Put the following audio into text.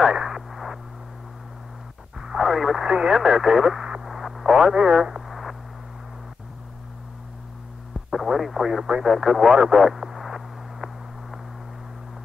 Nice. I don't even see you in there, David. Oh, I'm here. Been waiting for you to bring that good water back.